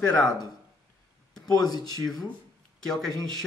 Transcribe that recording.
Esperado positivo, que é o que a gente